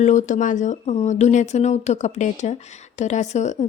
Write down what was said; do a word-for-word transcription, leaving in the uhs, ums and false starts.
होतं माझं, धुण्याचं नव्हतं कपड्याच्या, तर असं.